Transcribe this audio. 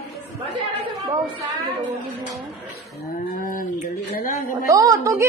Yan, dali na lang. Gamay. Oh, tugi.